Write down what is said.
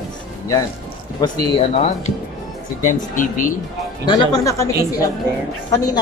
Yan. Tapos si, ano, si Dance TV. Lalapag na kami kasi Angel Dance. Kanina.